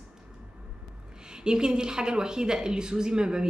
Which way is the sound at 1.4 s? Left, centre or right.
Right.